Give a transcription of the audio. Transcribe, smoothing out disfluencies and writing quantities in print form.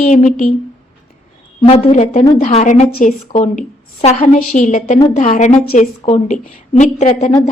ఏమిటి? మధురతను ధారణ చేసుకోండి, సహనశీలతను ధారణ చేసుకోండి, మిత్రతను.